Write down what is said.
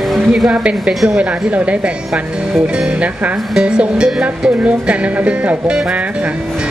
คิดว่าเป็นช่วงเวลาที่เราได้แบ่งปันบุญนะคะส่งบุญรับบุญร่วมกันนะคะบุญเต่ากงมาค่ะ